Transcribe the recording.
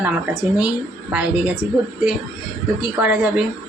আমার কাছে নেই, বাইরে গেছে ঘুরতে, তো কি করা যাবে?